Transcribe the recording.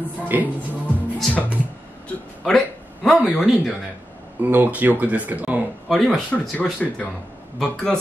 え？ちょ、あれマーム4人だよね。の記憶ですけど。うん。あれ今1人違う人いたよな。バックダンス。